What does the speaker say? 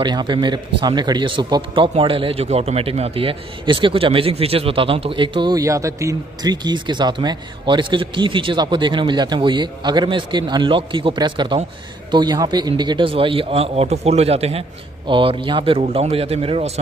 और यहाँ पे मेरे सामने खड़ी है superb top model है जो कि ऑटोमेटिक में आती है। इसके कुछ अमेजिंग फीचर्स बताता हूँ। तो एक तो ये आता है 3 कीज़ के साथ में, और इसके जो की फीचर्स आपको देखने को मिल जाते हैं वो ये, अगर मैं इसके अनलॉक की को प्रेस करता हूँ तो यहाँ पे इंडिकेटर्स ये ऑटो फोल्ड हो जाते हैं और यहाँ पे रोल डाउन हो जाते हैं मिरर, और।